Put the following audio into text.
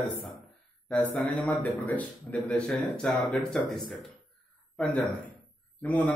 രാജസ്ഥാൻ, രാജസ്ഥാൻ കഴിഞ്ഞാൽ മധ്യപ്രദേശ്, മധ്യപ്രദേശ് കഴിഞ്ഞാൽ ജാർഖണ്ഡ്, ഛത്തീസ്ഗഡ്. അഞ്ചെണ്ണായി. ഇനി മൂന്നെണ്ണം.